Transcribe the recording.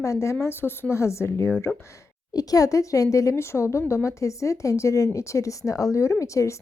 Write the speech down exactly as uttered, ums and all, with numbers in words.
Ben de hemen sosunu hazırlıyorum. iki adet rendelemiş olduğum domatesi tencerenin içerisine alıyorum. İçerisine